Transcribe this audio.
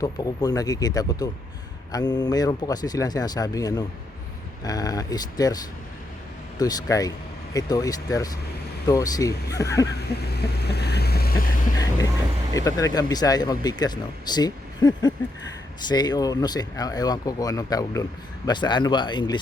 Po kung nakikita ko to. Ang mayroon po kasi silang sinasabing ano, stairs to sky. Ito, stairs to sea. Iba talaga ang Bisaya magbigkas, no? Sea? Sea o no sea. Ewan ko kung anong tawag doon. Basta ano ba English?